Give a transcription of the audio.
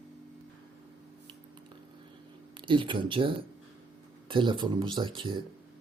İlk önce telefonumuzdaki